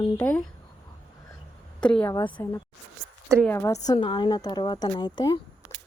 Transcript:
అంటే 3 అవర్స్ అయినా 3 అవర్స్ నానిన తర్వాతనైతే.